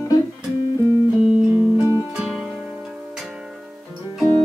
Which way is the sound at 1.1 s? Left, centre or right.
Centre.